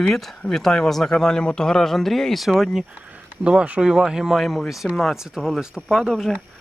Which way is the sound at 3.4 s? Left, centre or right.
Right.